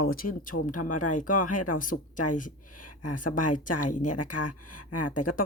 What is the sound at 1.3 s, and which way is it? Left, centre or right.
Speech, left.